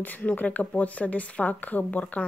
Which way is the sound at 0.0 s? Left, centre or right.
Left.